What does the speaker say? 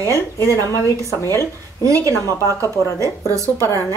இது நம்ம வீட்டு சமையல். இன்றைக்கி நம்ம பார்க்க போகிறது ஒரு சூப்பரான